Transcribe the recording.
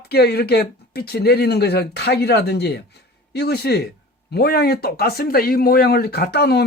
이렇게 빛이 내리는 것이 탁이라든지 이것이 모양이 똑같습니다. 이 모양을 갖다 놓으면.